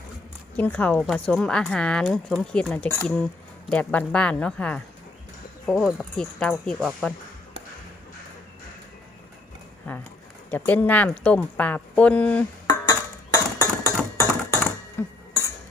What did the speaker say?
กินข้าวผสมอาหารสมคิดน่ะจะกินแบบบ้านๆเนาะค่ะ โอ้ยบักพริกตาบักพริกออกก่อน ค่ะ จะเป็นน้ำต้มปลาป่น